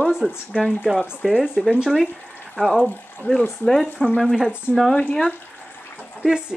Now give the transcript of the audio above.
It's going to go upstairs eventually. Our old little sled from when we had snow here. This